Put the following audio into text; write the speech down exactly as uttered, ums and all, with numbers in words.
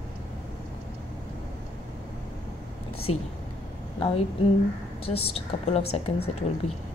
See, now it, in just a couple of seconds it will be.